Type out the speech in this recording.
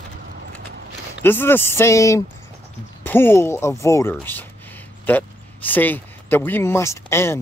This is the same pool of voters that say that we must end.